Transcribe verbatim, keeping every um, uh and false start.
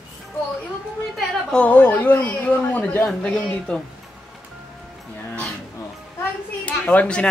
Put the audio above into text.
Oh, iwan mo muna yung pera. Baka Oo, oh, iwan, mawala pa eh. iwan mo muna dyan. Lagyan mo dito. Yan. Oh. Tawag si Tawag mo si.